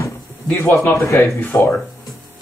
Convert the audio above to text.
This was not the case before.